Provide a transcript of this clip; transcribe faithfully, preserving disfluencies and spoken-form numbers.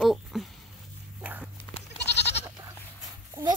Oh.